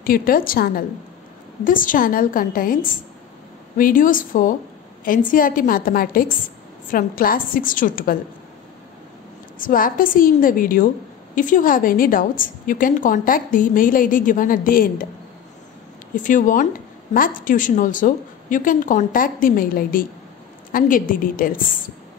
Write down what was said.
Tutor channel. This channel contains videos for NCERT Mathematics from class 6 to 12. So after seeing the video, if you have any doubts, you can contact the mail ID given at the end. If you want math tuition also, you can contact the mail ID and get the details.